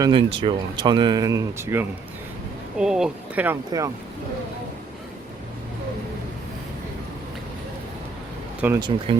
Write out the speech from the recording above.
는지요. 저는 지금 오, 태양 태양. 저는 지금 굉장히